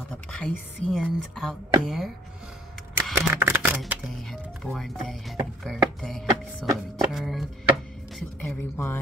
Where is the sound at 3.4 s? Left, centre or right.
Right.